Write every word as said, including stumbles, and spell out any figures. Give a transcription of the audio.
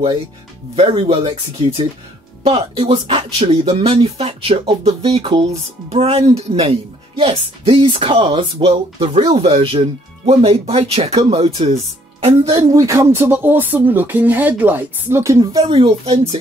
Way, very well executed, but it was actually the manufacturer of the vehicle's brand name. Yes, these cars, well, the real version, were made by Checker Motors. And then we come to the awesome looking headlights, looking very authentic.